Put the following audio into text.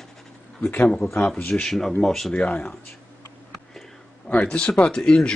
the chemical composition of most of the ions. All right, this is about the